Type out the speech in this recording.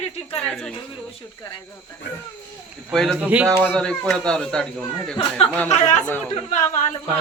Editing करायचं होतं, video shoot करायचा होता. पहिलं तुमचा आवाज आला, परत आलो ताट घेऊन, माहिती आहे का नाही? मामा कुठं, मामा. असं उठून मामा आलं.